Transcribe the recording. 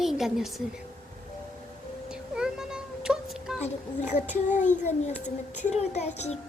인간이었으면 얼마나 좋았을까? 아니, 우리가 투명 인간이었으면 트롤도 할 수 있고.